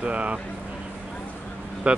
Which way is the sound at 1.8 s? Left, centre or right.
Right.